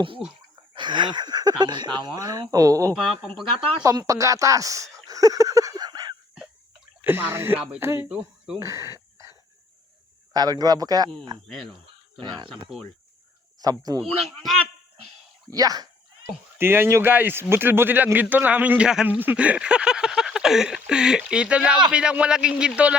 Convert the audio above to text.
Ah, tamang-tama ano. Oo. Pampagatas. Pampagatas. Parang grabe ito dito. Ito. Parang grabe kaya. Ayan o. Ito na, sampol. 10. Unang angat! Yeah. Tingnan nyo guys, butil-butil ang ginto namin dyan. Ito na ang pinakmalaking ginto.